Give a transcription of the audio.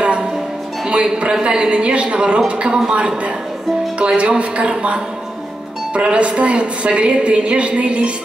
Мы проталины нежного робкого марта кладем в карман. Прорастают согретые нежные листья.